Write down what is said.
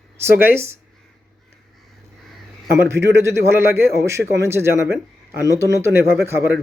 So guys, আমার ভিডিওটা যদি ভালো লাগে অবশ্যই কমেন্টসে জানাবেন, আর নতুন নতুন এভাবে খাবারের।